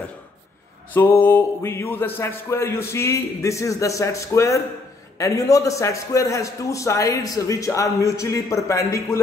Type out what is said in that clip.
So we use a set square. You see, this is the set square, and you know the set square has two sides which are mutually perpendicular.